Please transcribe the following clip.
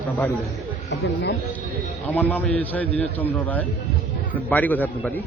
বাড়ি। আপনার নাম? আমার নাম এসআই দীনেশ চন্দ্র রায়। বাড়ি কোথায় আপনার বাড়ি?